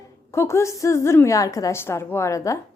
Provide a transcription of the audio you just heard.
Koku sızdırmıyor arkadaşlar bu arada.